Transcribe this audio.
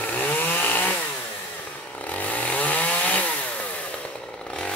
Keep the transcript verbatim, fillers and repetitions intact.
(no speech)